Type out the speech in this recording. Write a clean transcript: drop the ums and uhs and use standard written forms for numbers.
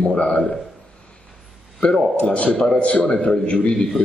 morale. Però la separazione tra il giuridico e